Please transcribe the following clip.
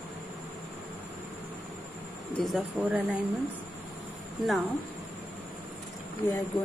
These are four alignments. Now we are going.